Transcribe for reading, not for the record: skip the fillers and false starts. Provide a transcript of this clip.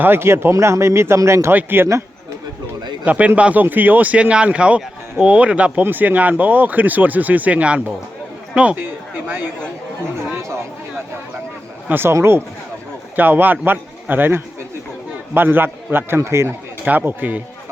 เขาให้เกียรติผมนะ ไม่มีตำแหน่งเขาให้เกียรตินะ แต่เป็นบางตรงที่โยเสียงานเขา โอ้ระดับผมเสียงานบ่ขึ้นสวดซื่อๆเสียงานบ่โน่ ที่มาอีกองค์หนึ่งหรือสองที่ว่าจะกำลังเดินมา มาสองรูป สองรูป เจ้าวาดวัดอะไรนะ เป็น16รูป บ้านหลักหลักชันเพนครับโอเค